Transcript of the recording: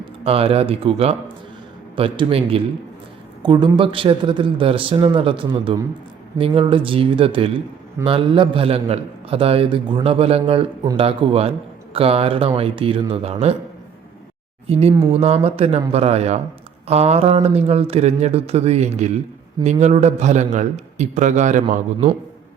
ആരാധിക്കുക. പറ്റുമെങ്കിൽ കുടുംബക്ഷേത്രത്തിൽ ദർശനം നടത്തുന്നതും നിങ്ങളുടെ ജീവിതത്തിൽ നല്ല ഫലങ്ങൾ, അതായത് ഗുണഫലങ്ങൾ ഉണ്ടാക്കുവാൻ കാരണമായി തീരുന്നതാണ്. ഇനി മൂന്നാമത്തെ നമ്പറായ 6 നിങ്ങൾ തിരഞ്ഞെടുത്തത് എങ്കിൽ നിങ്ങളുടെ ഫലങ്ങൾ ഇപ്രകാരമാകുന്നു.